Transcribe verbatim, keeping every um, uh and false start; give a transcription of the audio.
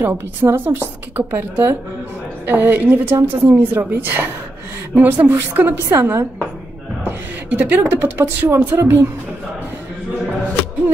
Robić. Znalazłam wszystkie koperty yy, i nie wiedziałam, co z nimi zrobić, mimo że tam było wszystko napisane. I dopiero gdy podpatrzyłam, co robi inny